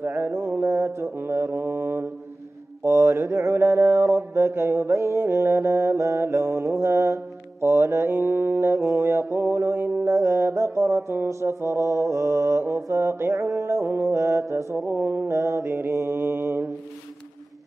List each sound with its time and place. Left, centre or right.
0.0 s mantra: right
2.8 s mantra: right
4.9 s mantra: right
13.3 s music: right
13.8 s mantra: right
14.9 s mantra: right